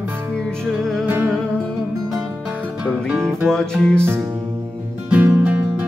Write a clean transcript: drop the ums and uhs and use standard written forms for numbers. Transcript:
Confusion. Believe what you see.